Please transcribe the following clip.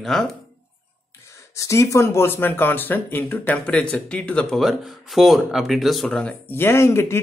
Stefan Boltzmann constant into temperature T to the power 4 அப்படின்றத சொல்றாங்க. ஏன் இங்க டி